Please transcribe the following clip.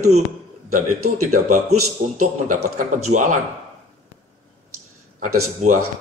Dan itu tidak bagus untuk mendapatkan penjualan. Ada sebuah